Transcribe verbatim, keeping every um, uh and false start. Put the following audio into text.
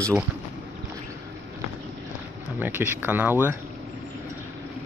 Tam jakieś kanały.